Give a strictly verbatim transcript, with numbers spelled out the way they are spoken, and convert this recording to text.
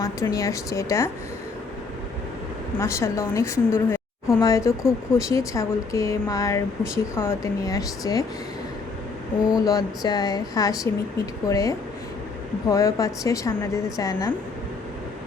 মাত্র নিয়ে আসছে এটা। মাশাআল্লাহ, অনেক সুন্দর হয়ে। হুমায়ুন তো খুব খুশি, ছাগলকে মার ভুসি খাওয়াতে নিয়ে আসছে। ও লজ্জায় হাসি মিটমিট করে, ভয়ও পাচ্ছে, সামনে যেতে চায় না।